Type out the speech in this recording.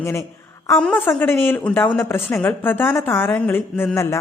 ഇങ്ങനെ: അമ്മ സംഘടനയിൽ ഉണ്ടാവുന്ന പ്രശ്നങ്ങൾ പ്രധാന താരങ്ങളിൽ നിന്നല്ല.